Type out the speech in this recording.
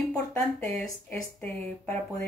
Importante es para poder